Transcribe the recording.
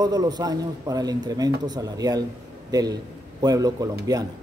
Todos los años para el incremento salarial del pueblo colombiano.